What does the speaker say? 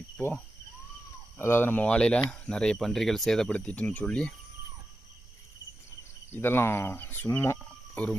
இப்போது அதாவது நம்ம வாழையில் நிறைய பன்றிகள் சேதப்படுத்திட்டுன்னு சொல்லி இதெல்லாம் சும்மா ஒரு.